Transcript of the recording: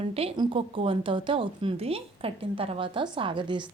అంటే ఇంకొక వంతు అయితే అవుతుంది. కట్టిన తర్వాత సాగదీస్తే.